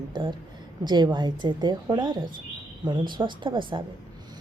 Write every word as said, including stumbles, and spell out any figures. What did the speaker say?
तर जे व्हायचे ते होणारच, म्हणून स्वस्थ बसावे.